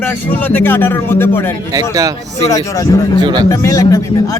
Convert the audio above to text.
16 থেকে 18-র মধ্যে পড়ে আর কি। একটা জোড়া জোড়া জোড়া। জোড়া। একটা মেল একটা ফিমেল। আর